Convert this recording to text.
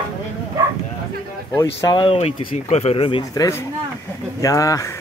Hoy sábado 25 de febrero de 2023, ya.